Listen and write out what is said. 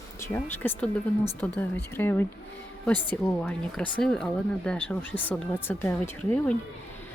Чашки 199 гривень. Ось ці овальні красиві, але не дешево, 629 гривень.